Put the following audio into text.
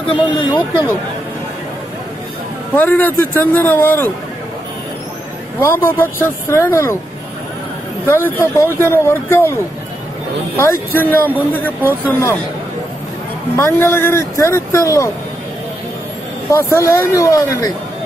మంది యువకులు, పరిణతి చెందిన వారు, వామపక్ష శ్రేణులు, దళిత బహుజన వర్గాలు ఐక్యంగా ముందుకు పోతున్నాం. మంగళగిరి చరిత్రలో పసలేని వారిని.